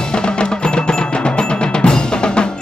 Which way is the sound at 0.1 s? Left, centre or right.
Left.